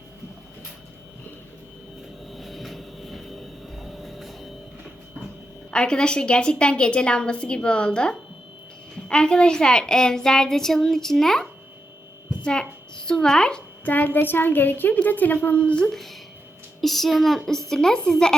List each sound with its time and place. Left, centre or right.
2.3 s vehicle: centre
5.7 s a woman's voice: centre
13.1 s a woman's voice: centre
13.8 s a woman's voice: left
15.9 s a woman's voice: centre